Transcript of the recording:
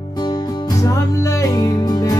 So I'm laying down.